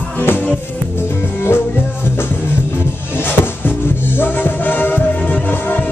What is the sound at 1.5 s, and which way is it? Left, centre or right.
Music, left.